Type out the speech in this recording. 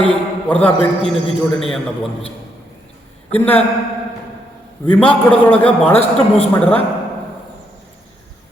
ವರದಾ ಬೇಡ್ತಿ ನದಿ ಜೋಡಣೆ ಅನ್ನೋದು ಒಂದು ವಿಷಯ. ಇನ್ನು ವಿಮಾ ಕೊಡೋದ್ರೊಳಗೆ ಭಾಳಷ್ಟು ಮೋಸ ಮಾಡ್ಯಾರ.